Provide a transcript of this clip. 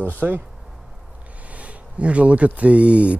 We'll see. Here's a look at the